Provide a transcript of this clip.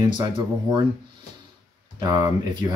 Insides of a horn. If you